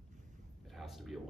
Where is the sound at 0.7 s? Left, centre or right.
Centre.